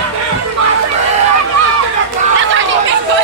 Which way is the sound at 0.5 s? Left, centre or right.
Right.